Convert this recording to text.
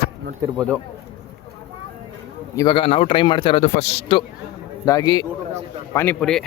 ನೋಡ್ತಿರ್ಬೋದು. ಇವಾಗ ನಾವು ಟ್ರೈ ಮಾಡ್ತಾ ಇರೋದು ಫಸ್ಟು ದಾಗಿ ಪಾನಿಪುರಿ.